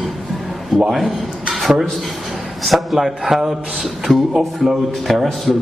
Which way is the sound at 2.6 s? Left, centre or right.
Centre.